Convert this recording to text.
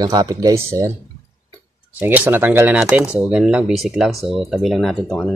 Ang kapit guys, ayan. So guys, so natanggal na natin. So ganun lang, basic lang. So tabi lang natin tong ano.